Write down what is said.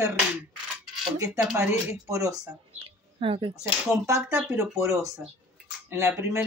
Ferril, porque esta pared es porosa. Ah, okay. O sea, es compacta pero porosa. En la primera